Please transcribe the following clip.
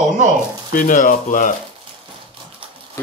No. Pineapple.